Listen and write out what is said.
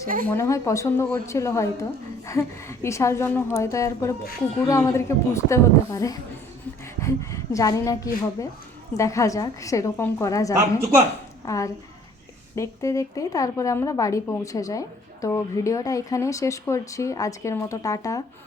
মনে হয় পছন্দ করছিল হয়তো ঈশার জন্য, হয়তো এরপরে কুকুরও আমাদেরকে পুষতে হতে পারে, জানি না কি হবে, দেখা যাক, সেরকম করা যাবে। আর দেখতে দেখতেই তারপরে আমরা বাড়ি পৌঁছে যাই। তো ভিডিওটা এখানেই শেষ করছি আজকের মতো, টাটা।